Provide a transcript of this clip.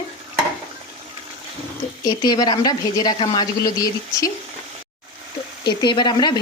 তো এতে এবার আমরা ভেজে রাখা মাছগুলো দিয়ে দিচ্ছি। তো এতে এবার আমরা